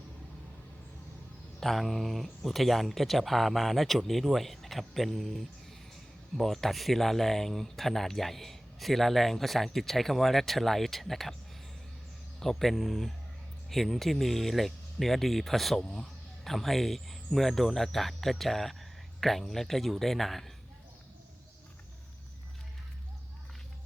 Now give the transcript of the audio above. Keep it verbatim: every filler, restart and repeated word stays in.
ทางอุทยานก็จะพามาณจุดนี้ด้วยนะครับ เป็น บ่อตัดศิลาแรงขนาดใหญ่ ศิลาแรงภาษาอังกฤษใช้คำว่า laterite นะครับ ก็เป็น หินที่มีเหล็กเนื้อดีผสมทำให้เมื่อโดนอากาศก็จะแกร่งและก็อยู่ได้นาน